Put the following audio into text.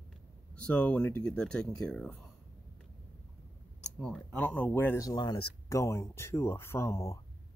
So we need to get that taken care of. All right, I don't know where this line is going to or from or.